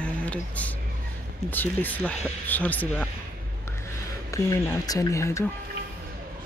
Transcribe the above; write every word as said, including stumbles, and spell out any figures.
بارد، هادشي اللي يصلح في شهر سبعة. كاينين عاوتاني هادو.